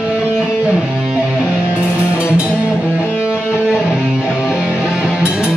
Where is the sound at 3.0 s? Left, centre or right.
Left.